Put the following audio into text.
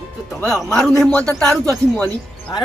તો તમે અમારું નહીં મોનતા, તારું ચોથી મોની.